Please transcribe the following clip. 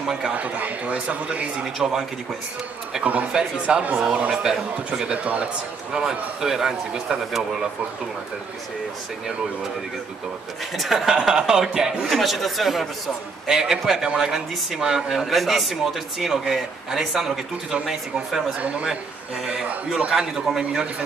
Mancato tanto e Salvo Torrisi ne giova anche di questo. Ecco, confermi Salvo o non è vero tutto ciò che ha detto Alex? No, è tutto vero, anzi quest'anno abbiamo pure la fortuna, perché se segna lui vuol dire che tutto va bene. Ok. Ultima citazione per una persona. E poi abbiamo un grandissimo terzino che è Alessandro, che tutti i tornei si conferma, secondo me, io lo candido come il miglior difensore.